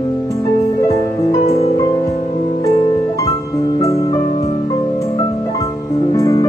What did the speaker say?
(no speech)